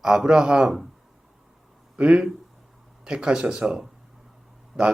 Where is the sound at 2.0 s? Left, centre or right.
Centre.